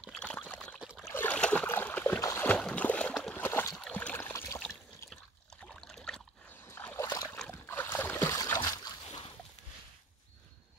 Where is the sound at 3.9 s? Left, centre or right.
Left.